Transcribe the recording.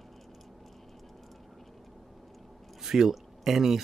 Feel anything.